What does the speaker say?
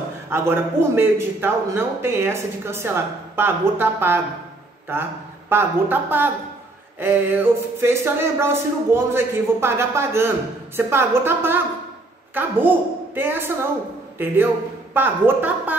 Agora, por meio digital, não tem essa de cancelar. Pagou, tá pago, tá? Pagou, tá pago. Eu fez só lembrar o Ciro Gomes aqui, vou pagar pagando. Você pagou, tá pago. Acabou. Tem essa não, entendeu? Pagou, tá pago.